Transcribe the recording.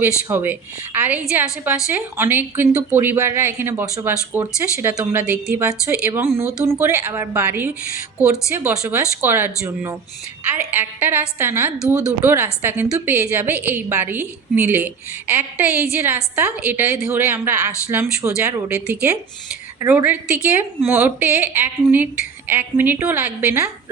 বেশ হবে। আর এই যে আশেপাশে অনেক কিন্তু পরিবাররা এখানে বসবাস করছে, সেটা তোমরা দেখতেই পাচ্ছ, এবং নতুন করে আবার বাড়ি করছে বসবাস করার জন্য। আর একটা রাস্তা না, দুটো রাস্তা কিন্তু পেয়ে যাবে এই বাড়ি নিলে। একটা এই যে রাস্তা, এটাই ধরে আমরা আসলাম সোজা রোডের থেকে। রোডের থেকে মোটে এক মিনিটও লাগবে না।